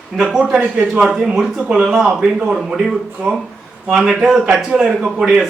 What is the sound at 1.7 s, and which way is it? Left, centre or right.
Speech, right.